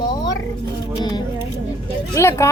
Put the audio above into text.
இல்லை.